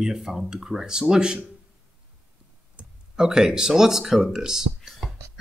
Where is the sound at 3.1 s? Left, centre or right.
Centre.